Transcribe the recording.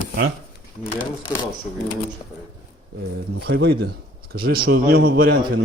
А? Ну, я йому сказав, що ви його чекаєте. Ну хай вийде. Скажи, що в нього варіантів.